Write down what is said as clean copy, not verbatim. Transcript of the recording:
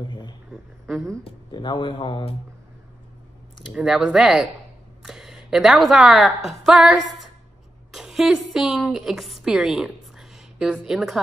Okay. Mm-hmm. Then I went home. And that was that. And that was our first kissing experience. It was in the club.